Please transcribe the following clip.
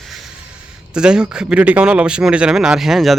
তো যাই হোক, ভিডিওটি কেমন হলো অবশ্যই কমেন্টে জানাবেন। আর হ্যাঁ, যাদের